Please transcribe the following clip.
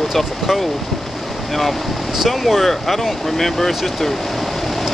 It's awful cold. Now, somewhere, I don't remember, it's just a